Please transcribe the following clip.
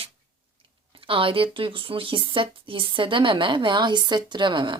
Aidiyet duygusunu hissedememe veya hissettirememe.